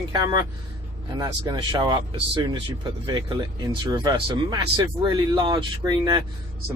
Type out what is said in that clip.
Camera, and that's going to show up as soon as you put the vehicle into reverse. A massive, really large screen there. Some